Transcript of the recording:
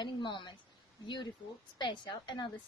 Moments, beautiful, special, and at the